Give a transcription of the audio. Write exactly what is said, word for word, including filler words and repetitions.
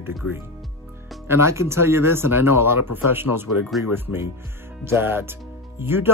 Degree. And I can tell you this, and I know a lot of professionals would agree with me, that you don't.